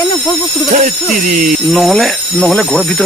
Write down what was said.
Ene gol gol kuribo. Thei tiri, nohole ghoror bhitor.